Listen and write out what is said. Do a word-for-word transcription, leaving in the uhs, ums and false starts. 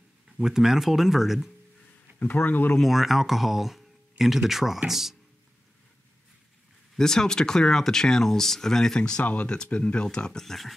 With the manifold inverted and pouring a little more alcohol into the troughs. This helps to clear out the channels of anything solid that's been built up in there.